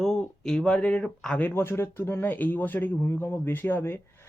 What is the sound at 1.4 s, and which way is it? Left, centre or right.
Speech, left.